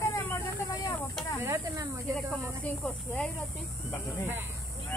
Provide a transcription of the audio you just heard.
Mi amor, yo te lo llevo, espérame. Espérate, mi amor, tiene como 5 suegros, ¿sí?